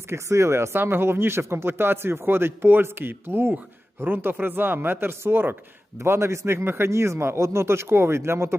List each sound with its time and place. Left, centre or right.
0.1 s a man's voice: right